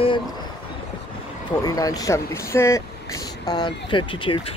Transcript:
4976 and 52.